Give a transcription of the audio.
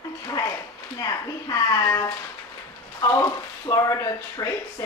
Okay, now we have Old Florida Treats.